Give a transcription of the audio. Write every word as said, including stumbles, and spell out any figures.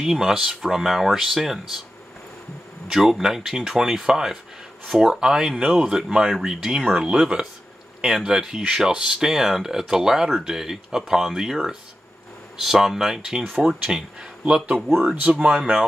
Us from our sins. Job nineteen twenty-five, For I know that my Redeemer liveth, and that he shall stand at the latter day upon the earth. Psalm nineteen fourteen, Let the words of my mouth